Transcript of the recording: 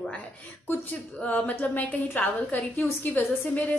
हुआ है। कुछ मतलब मैं कहीं ट्रैवल करी थी, उसकी वजह से मेरे।